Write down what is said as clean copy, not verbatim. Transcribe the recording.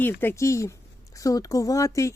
Такий солодкуватий.